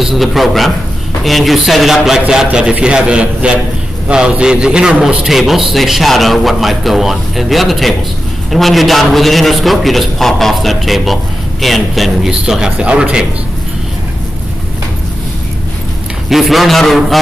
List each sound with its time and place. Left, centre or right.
0.0 s a man's voice: centre
16.3 s a man's voice: centre